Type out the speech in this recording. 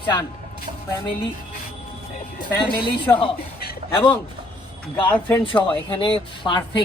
চান ফ্যামিলি সহ এবং গার্লফ্রেন্ড সহ এখানে পারফেক্ট।